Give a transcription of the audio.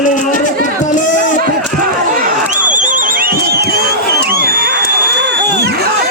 ఆరు కట్టలు.